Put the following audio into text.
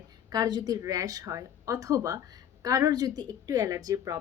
কারোর যদি র্যাশ হয়, অথবা কারোর যদি একটু অ্যালার্জির প্রবলেম।